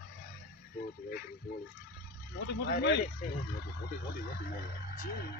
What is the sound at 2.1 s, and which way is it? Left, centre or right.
Speech, left.